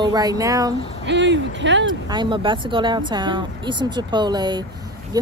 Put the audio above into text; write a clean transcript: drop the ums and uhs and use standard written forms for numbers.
Right now, I'm about to go downtown, eat some Chipotle, get